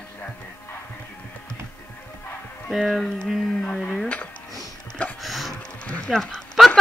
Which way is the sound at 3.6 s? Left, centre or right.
Left.